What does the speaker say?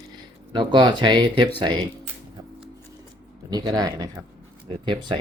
แล้วก็ใช้เทปใสนะครับ ตัวนี้ก็ได้นะครับ หรือเทปใส